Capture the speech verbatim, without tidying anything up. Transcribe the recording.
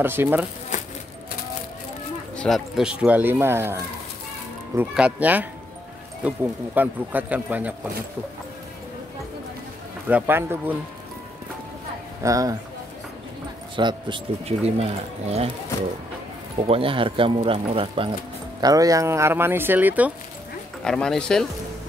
Simmer seratus dua puluh lima. Brukatnya tuh bukan brukat kan banyak banget tuh. Berapaan tuh, Bun? Nah, seratus tujuh puluh lima ya tuh. Pokoknya harga murah-murah banget. Kalau yang Armani Silk itu, Armani Silk.